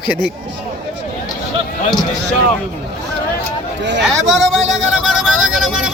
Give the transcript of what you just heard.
এদিক। বড় ভাই।